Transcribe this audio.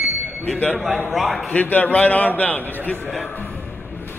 Keep that right arm down. Just keep it down.